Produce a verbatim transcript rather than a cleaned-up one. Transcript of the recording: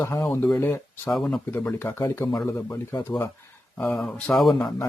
ಸಹ ಒಂದು ವೇಳೆ ಸಾವನ್ನಪ್ಪಿದ ಬಳಿಕ, ಅಕಾಲಿಕ ಮರಣದ ಬಳಿಕ ಅಥವಾ ಆ, ಸಾವನ್ನ.